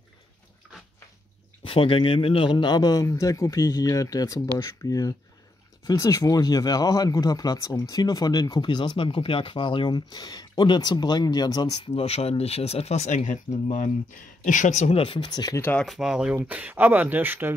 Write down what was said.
Vorgänge im Inneren, aber der Guppi hier, der zum Beispiel fühlt sich wohl, hier wäre auch ein guter Platz, um viele von den Guppys aus meinem Guppy-Aquarium unterzubringen, die ansonsten wahrscheinlich es etwas eng hätten in meinem, ich schätze, 150 Liter Aquarium. Aber an der Stelle